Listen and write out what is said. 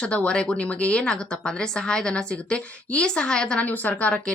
ಲಕ್ಷದವರೆಗೂ ನಿಮಗೆ ಏನಾಗುತ್ತಪ್ಪ ಅಂದ್ರೆ ಸಹಾಯಧನ ಸಿಗುತ್ತೆ. ಈ ಸಹಾಯಧನ ನೀವು ಸರ್ಕಾರಕ್ಕೆ.